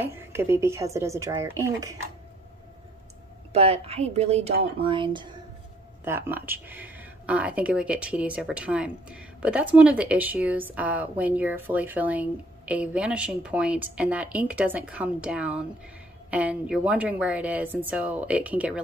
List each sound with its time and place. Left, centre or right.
0.0 s a woman's voice: centre
3.5 s speech: right
6.0 s speech: centre